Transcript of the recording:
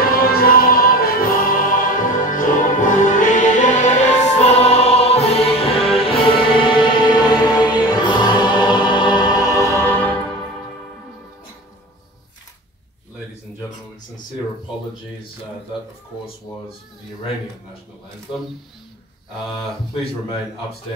Ladies and gentlemen, with sincere apologies, that of course was the Iranian national anthem. Please remain upstanding.